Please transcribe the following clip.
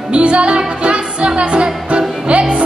Mise à la classeur d'assiette.